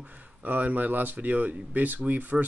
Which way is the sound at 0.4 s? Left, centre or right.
Right.